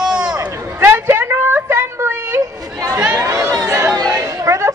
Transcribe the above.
The General Assembly for the